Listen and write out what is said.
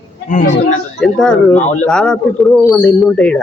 ఎంత దాదాపు ఇప్పుడు 100 ఇల్లు ఉంటాయి ఈడ.